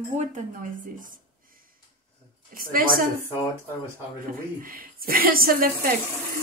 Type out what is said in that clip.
Water noises. Special. I thought I was having a wee. Special effect.